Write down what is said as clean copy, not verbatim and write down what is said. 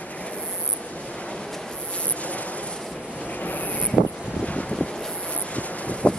(no speech)